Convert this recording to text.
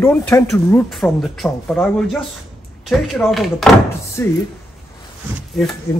Don't tend to root from the trunk, but I will just take it out of the pot to see if in